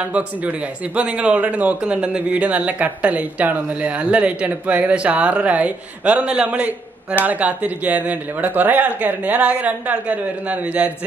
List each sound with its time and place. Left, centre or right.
0.0 s a man's voice: centre